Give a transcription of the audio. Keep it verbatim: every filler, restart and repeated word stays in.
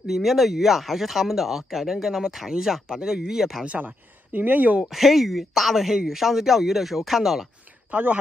里面的鱼啊还是他们的啊，改天跟他们谈一下，把这个鱼也盘下来。里面有黑鱼，大的黑鱼，上次钓鱼的时候看到了，他说还。